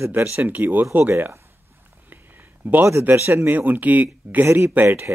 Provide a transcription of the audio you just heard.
दर्शन की ओर हो गया। बौद्ध दर्शन में उनकी गहरी पैठ है।